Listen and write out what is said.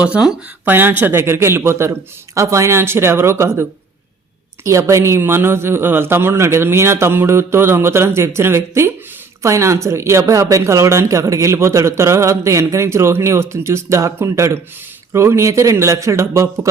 కోసం ఫైనాన్షియర్ దగ్గరికి వెళ్ళిపోతారు. ఆ ఫైనాన్షియర్ ఎవరో కాదు, ఈ అబ్బాయిని మనోజ్ వాళ్ళ తమ్ముడు ఉన్నాడు కదా, మీనా తమ్ముడుతో దొంగతనం చేయించిన వ్యక్తి ఫైనాన్సర్. ఈ అబ్బాయి అబ్బాయిని కలవడానికి అక్కడికి వెళ్ళిపోతాడు. తర్వాత వెనక నుంచి రోహిణి వస్తుంది, చూసి దాక్కుంటాడు. రోహిణి అయితే 2 లక్షల డబ్బు అప్పు.